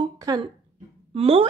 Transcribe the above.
Can more.